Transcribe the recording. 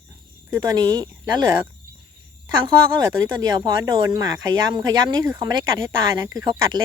คือตัวนี้แล้วเหลือ ทางข้อก็เหลือตัวนี้ตัวเดียวเพราะโดนหมาขย้ำขย้ำนี่คือเขาไม่ได้กัดให้ตายนะคือเขากัดเล่น